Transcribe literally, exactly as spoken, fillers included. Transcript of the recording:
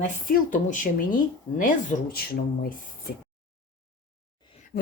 На стіл, тому що мені незручно в мисці.